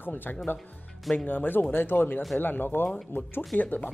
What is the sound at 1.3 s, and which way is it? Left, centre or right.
Speech, left.